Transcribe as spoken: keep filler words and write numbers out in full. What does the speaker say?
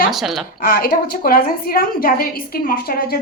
মাশাআল্লাহ। আহ, এটা হচ্ছে কোলাজেন সিরাম, যাদের স্কিন ময়শ্চারাইজার।